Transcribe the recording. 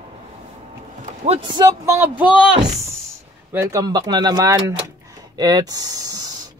What's up, mga boss? Welcome back na naman. It's